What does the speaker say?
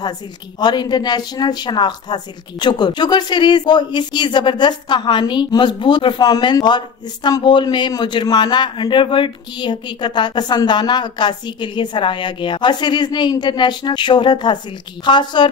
हासिल की और इंटरनेशनल शनाख्त हासिल की। चुकुर सीरीज को इसकी जबरदस्त कहानी, मजबूत परफॉर्मेंस और इस्तांबुल में मुजरमाना अंडरवर्ल्ड की हकीकत पसंदाना अक्कासी के लिए सराहा गया और सीरीज ने इंटरनेशनल शोहरत हासिल की। खासतौर।